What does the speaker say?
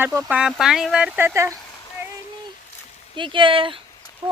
મારા પપ્પા પાણી વાળતા હતા કે.